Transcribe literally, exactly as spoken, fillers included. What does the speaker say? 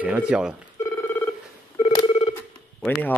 犬要叫了。喂，你好。